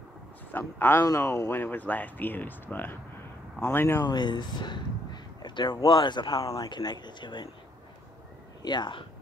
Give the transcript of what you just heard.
I don't know when it was last used, but all I know is if there was a power line connected to it, yeah.